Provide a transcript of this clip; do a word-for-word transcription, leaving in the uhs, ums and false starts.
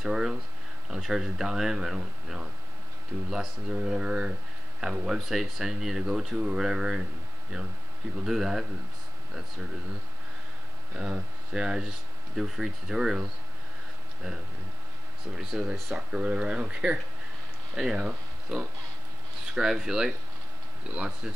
Tutorials. I don't charge a dime. I don't, you know, do lessons or whatever, have a website sending you to go to or whatever, and you know, people do that. It's, that's their business. Uh, so yeah, I just do free tutorials. Um, somebody says I suck or whatever, I don't care. Anyhow, so subscribe if you like. Do lots of